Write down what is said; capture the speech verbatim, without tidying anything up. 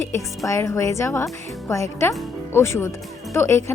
Expire হয়ে যাওয়া কয়েকটা ওষুধ। তো এখানে।